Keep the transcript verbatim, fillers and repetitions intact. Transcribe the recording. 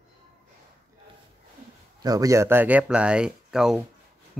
Rồi bây giờ ta ghép lại câu.